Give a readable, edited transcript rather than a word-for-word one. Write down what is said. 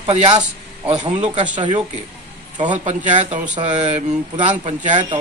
प्रयास और हम लोग का सहयोग के चौहल पंचायत और पुरान पंचायत।